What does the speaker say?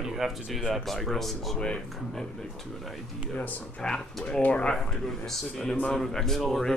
You have to do that by going away from commitment to an idea or a pathway, or I have to go to the city, an amount of exploration.